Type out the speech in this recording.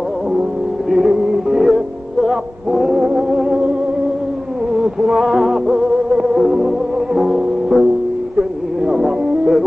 Di rimpiezza appuntunato che ne ha fatto.